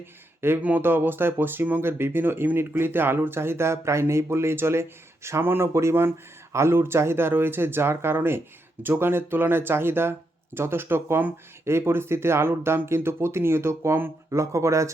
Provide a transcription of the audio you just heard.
এই মতো অবস্থায় পশ্চিমবঙ্গের বিভিন্ন ইউনিটগুলিতে আলুর চাহিদা প্রায় নেই বললেই চলে। সামান্য পরিমাণ আলুর চাহিদা রয়েছে, যার কারণে যোগানের তুলনায় চাহিদা যথেষ্ট কম। এই পরিস্থিতিতে আলুর দাম কিন্তু প্রতিনিয়ত কম লক্ষ্য করা যাচ্ছে।